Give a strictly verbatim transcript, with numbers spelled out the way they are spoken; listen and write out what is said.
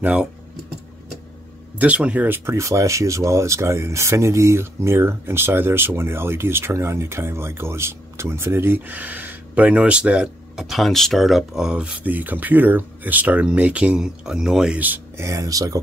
Now, this one here is pretty flashy as well. It's got an infinity mirror inside there, so when the L E D is turned on, it kind of like goes to infinity. But I noticed that upon startup of the computer, it started making a noise, and it's like,